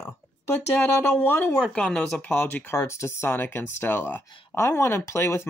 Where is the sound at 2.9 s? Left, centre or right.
Left.